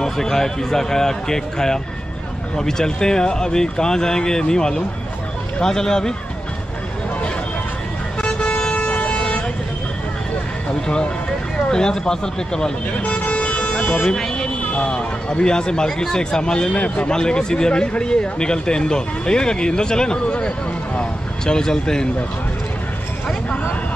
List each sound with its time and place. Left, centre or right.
0.0 s speech: centre
8.2 s vehicle: left
11.5 s speech: centre
13.0 s vehicle: left
14.8 s a man's voice: left
21.5 s speech: centre